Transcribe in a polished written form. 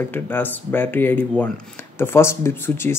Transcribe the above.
Selected as battery ID 1. The first dip switch is